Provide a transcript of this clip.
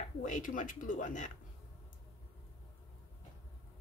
Way too much blue on that.